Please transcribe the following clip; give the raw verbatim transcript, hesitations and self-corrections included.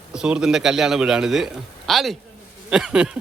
സുഹൃത്തിന്റെ കല്യാണ വീടാണിത്. ആളി.